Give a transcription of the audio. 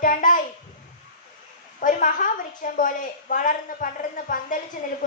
നൂറ്റാണ്ടായി ഒരു മഹാവൃക്ഷം പോലെ വളർന്ന് പടർന്ന് പന്തലിച്ചു നിൽക്കുന്നു.